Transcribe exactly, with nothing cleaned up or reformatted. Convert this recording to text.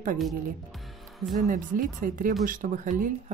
Поверили. Зейнеп злится и требует, чтобы Халиль.